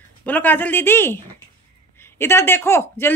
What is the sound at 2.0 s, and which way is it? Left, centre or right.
Speech, centre.